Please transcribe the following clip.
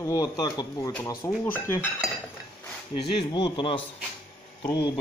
Вот так вот будут у нас ушки. И здесь будут у нас трубы.